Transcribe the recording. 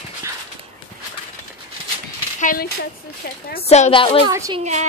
Kylie sets the checker. So that was watching, guys.